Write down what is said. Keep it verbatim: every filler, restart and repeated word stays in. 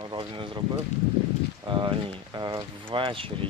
Не зробив. А, ні, е, ввечері.